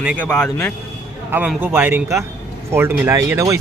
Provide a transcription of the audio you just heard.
होने के बाद में अब हमको वायरिंग का फॉल्ट मिला है। ये देखो।